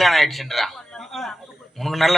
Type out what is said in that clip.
கல்யாணம் ஆயிடுச்சுன்றா. உனக்கு நல்ல.